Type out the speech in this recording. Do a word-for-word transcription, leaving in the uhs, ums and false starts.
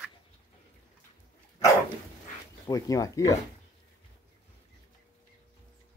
Porquinho aqui, ó.